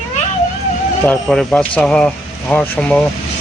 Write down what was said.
তারপরে বাচ্চা হওয়ার সম্ভব।